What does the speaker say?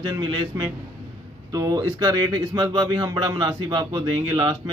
मिले इसमें। तो इसका रेट इस मरतबा भी हम बड़ा मुनासिब आपको देंगे लास्ट में।